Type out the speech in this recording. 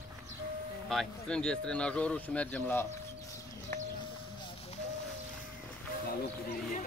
Hai, strângeți trenajorul și mergem la locul de.